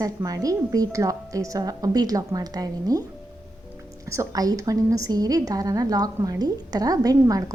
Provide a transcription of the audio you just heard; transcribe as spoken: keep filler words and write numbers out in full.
ಮಾಡಿ bead lock bead lock ಮಾಡ್ತಾಯಿದ್ದೀನಿ. So ಐದು ಮಣಿನೂ ಸೇರಿ ದಾರಾನ ಲಾಕ್ ಮಾಡಿ ಈ ಥರ ಬೆಂಡ್ ಮಾಡ್ಕೊ.